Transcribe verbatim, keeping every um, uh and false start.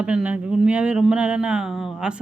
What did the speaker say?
எனக்கு உண்மையாகவே ரொம்ப நாளாக நான் ஆசை.